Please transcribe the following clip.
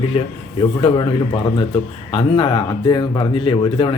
എവിടെ വേണമെങ്കിലും പറന്നെത്തും. അന്ന് അദ്ദേഹം പറഞ്ഞില്ലേ, ഒരു തവണ.